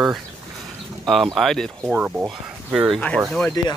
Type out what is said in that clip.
I did horrible. Very horrible. I had no idea.